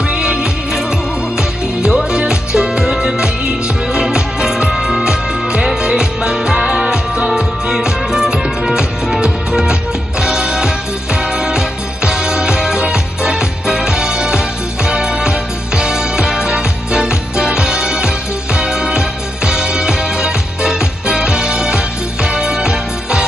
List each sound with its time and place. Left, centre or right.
0.1 s music: centre